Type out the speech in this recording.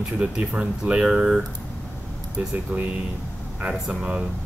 Into the different layer, basically add some